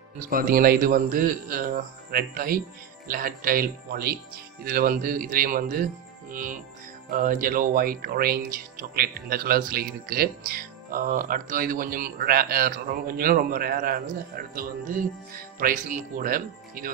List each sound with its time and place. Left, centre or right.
0.3 s speech: right